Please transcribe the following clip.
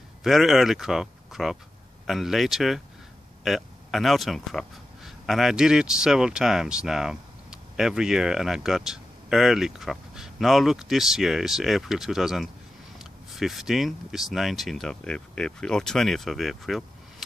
Very early crop, and later an autumn crop. And I did it several times now, every year, and I got early crop. Now look, this year is April 2015, it's 19th of April or 20th of April.